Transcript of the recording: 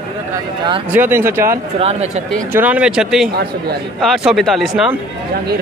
0304 94 36 94 36 842। 842। नाम? जहांगीर।